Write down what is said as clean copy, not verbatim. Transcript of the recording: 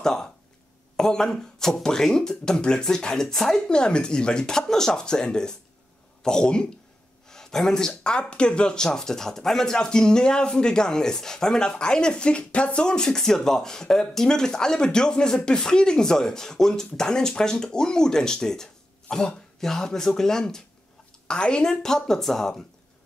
Da. Aber man verbringt dann plötzlich keine Zeit mehr mit ihm, weil die Partnerschaft zu Ende ist. Warum? Weil man sich abgewirtschaftet hat, weil man sich auf die Nerven gegangen ist, weil man auf eine Person fixiert war, die möglichst alle Bedürfnisse befriedigen soll und dann entsprechend Unmut entsteht. Aber wir haben es so gelernt, einen Partner zu haben.